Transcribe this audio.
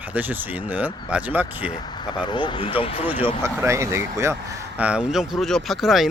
받으실 수 있는 마지막 기회가 바로 운정 푸르지오 파크라인이 되겠고요. 운정 푸르지오 파크라인.